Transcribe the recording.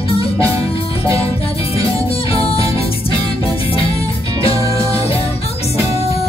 I know that if you give me all this time to say, girl, I'm so.